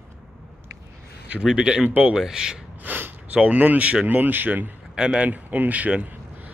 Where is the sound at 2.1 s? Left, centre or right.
Centre.